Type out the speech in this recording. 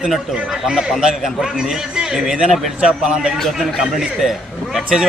పందాగా కనపడుతుంది. మేము ఏదైనా బెల్ట్ షాప్ పలానా దగ్గర జరుగుతుందని కంప్లైంట్ ఇస్తే ఎక్సైజ్.